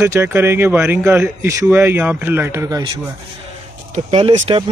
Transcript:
Check करेंगे wiring का issue है या फिर लाइटर का इशू है। तो पहले स्टेप।